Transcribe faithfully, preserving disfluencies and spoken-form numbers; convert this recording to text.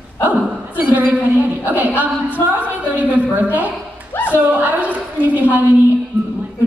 Oh, this is very cutting edgy. Okay, um, tomorrow's my thirty-fifth birthday, so I was just wondering if you had any.